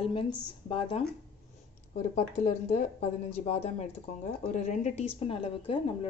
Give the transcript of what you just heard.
Almonds, பாதாம் ஒரு 10லேருந்து 15 பாதாம் எடுத்துக்கோங்க. ஒரு 2 டீஸ்பூன் அளவுக்கு நம்மளோட.